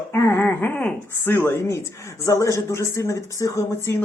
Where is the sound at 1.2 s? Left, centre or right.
Left.